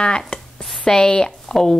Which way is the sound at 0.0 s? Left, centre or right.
Left.